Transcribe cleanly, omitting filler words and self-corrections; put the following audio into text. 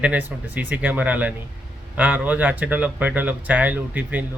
Maintenance ఉంటుంది, CC కెమెరాలని, రోజు వచ్చేటోళ్ళకి పోయేటోళ్ళకి ఛాయలు, టిఫిన్లు.